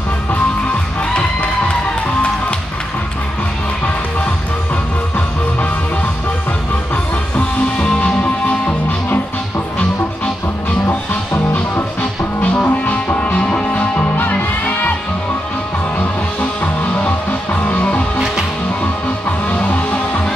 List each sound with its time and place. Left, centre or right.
8.0 s music: left
12.0 s music: left
16.0 s music: left
19.5 s music: left